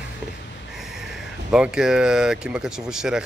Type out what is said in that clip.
Donc كما كتشوفوا الشارع.